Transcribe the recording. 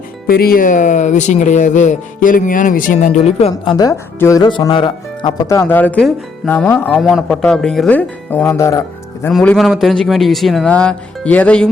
பெரிய விஷயம் கிடையாது, எளிமையான விஷயம் தான் சொல்லி அந்த ஜோதிடர் சொன்னாராம். அப்போ தான் அந்த ஆளுக்கு நாம் அவமானப்பட்டோம் அப்படிங்கிறது உணர்ந்தாராம். இதன் மூலியமாக நம்ம தெரிஞ்சிக்க வேண்டிய விஷயம் என்னென்னா, எதையும்